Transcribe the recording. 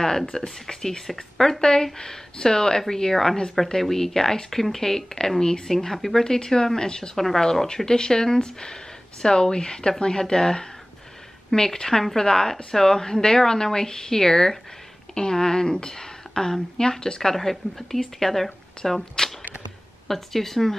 Dad's 66th birthday. So every year on his birthday we get ice cream cake and we sing happy birthday to him. It's just one of our little traditions. So we definitely had to make time for that. So they are on their way here, and yeah, just gotta hurry up and put these together. So let's do some